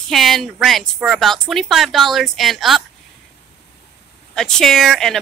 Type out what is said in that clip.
can rent for about $25 and up a chair and a